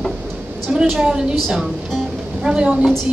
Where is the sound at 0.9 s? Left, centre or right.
Centre.